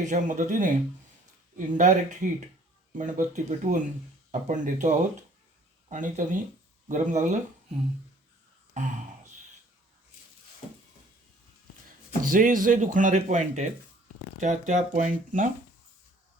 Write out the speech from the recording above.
च्या मदतीने indirect heat मेणबत्ती पेटवून आपण देतो आहोत आणि त्यांनी गरम लागलं. जे जे दुखणारे पॉईंट आहेत त्या त्या पॉईंटना.